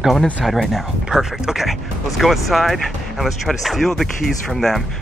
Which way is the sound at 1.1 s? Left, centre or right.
Centre.